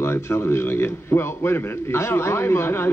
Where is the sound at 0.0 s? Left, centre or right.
Left.